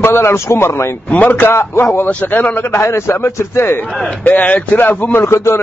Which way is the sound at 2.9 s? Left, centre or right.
Left.